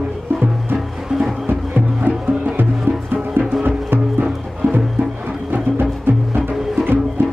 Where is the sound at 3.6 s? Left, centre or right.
Right.